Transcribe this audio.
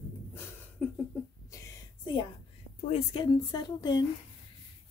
So yeah, boy's getting settled in.